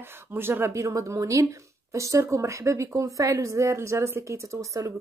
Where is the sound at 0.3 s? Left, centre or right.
Right.